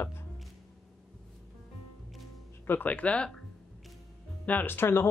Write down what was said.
Look like that. Now just turn the whole